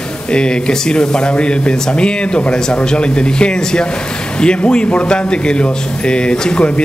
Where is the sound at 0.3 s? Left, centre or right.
Centre.